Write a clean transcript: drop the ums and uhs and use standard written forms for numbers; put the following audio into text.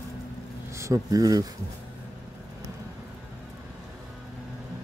So beautiful.